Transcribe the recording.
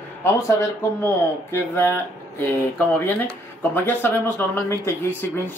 Vamos a ver cómo queda, cómo viene. Como ya sabemos, normalmente JC Green.